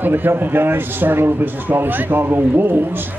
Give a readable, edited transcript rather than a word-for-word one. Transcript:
With a couple guys to start a little business called the Chicago Wolves.